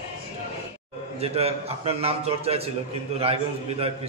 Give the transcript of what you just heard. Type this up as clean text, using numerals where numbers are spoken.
যেটা আপনার নাম চর্চায় ছিল, কিন্তু রায়গঞ্জ বিধায়ক।